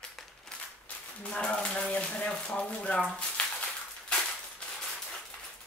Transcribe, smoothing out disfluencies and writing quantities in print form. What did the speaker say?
Madonna mia, ne ho paura.